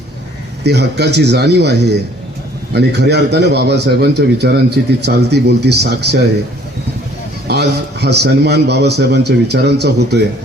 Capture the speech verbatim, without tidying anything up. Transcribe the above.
ती हक्काची जाणीव आहे आणि खऱ्या अर्थाने बाबासाहेबांच्या विचारांची ती चालती बोलती साक्ष आहे. आज हा सन्मान बाबासाहेबांच्या विचारांचा होतोय.